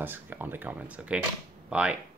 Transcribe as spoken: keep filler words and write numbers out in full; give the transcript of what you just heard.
Ask on the comments, okay? Bye.